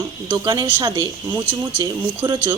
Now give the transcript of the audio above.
দোকানের স্বাদে মুচমুচে মুখরোচক।